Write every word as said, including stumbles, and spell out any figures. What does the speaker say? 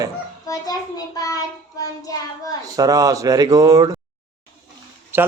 પચાસ ને પાંચ પંચાવન. સરસ, વેરી ગુડ. ચાલો.